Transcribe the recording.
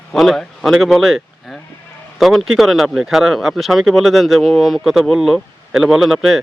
অনেকে বলে। হ্যাঁ। তখন কি করেন আপনি? খারাপ আপনি স্বামীকে বলে দেন যে ও অমুক কথা বললো, এলে বলেন আপনি?